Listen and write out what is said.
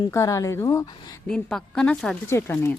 ఇంకా రాలేదు. దీని పక్కన సజ్జ చెట్లు అన్నయ్య.